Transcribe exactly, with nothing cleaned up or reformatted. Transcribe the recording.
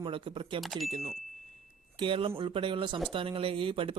മുടക്ക് പ്രഖ്യാപിച്ചിരിക്കുന്നു. കേരളം ഉൾപ്പെടെയുള്ള സംസ്ഥാനങ്ങളെ ഈ പഠിപ്പ്.